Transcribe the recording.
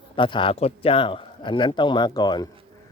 ตถาคตเจ้า อันนั้นต้องมาก่อน